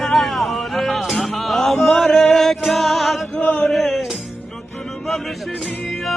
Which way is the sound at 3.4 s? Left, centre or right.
Left.